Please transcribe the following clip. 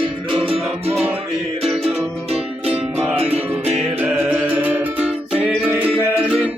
என்றும் நம்மோடு இருக்கும் இம்மானுவேலர். சேனைகளின்.